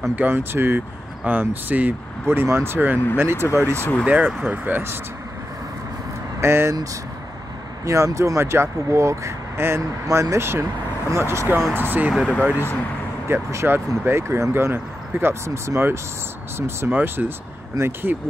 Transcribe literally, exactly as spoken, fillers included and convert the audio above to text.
I'm going to um, see Buddhimanta and many devotees who were there at ProFest. And, you know, I'm doing my japa walk, and my mission, I'm not just going to see the devotees and get prasad from the bakery. I'm going to pick up some samosas, some samosas and then keep